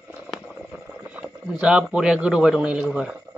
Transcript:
जा बरिया गोदौबाय दं नै लोगोफोर।